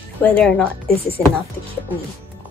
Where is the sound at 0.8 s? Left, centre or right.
Left.